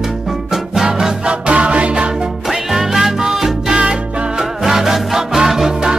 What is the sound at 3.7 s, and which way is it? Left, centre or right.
Music, centre.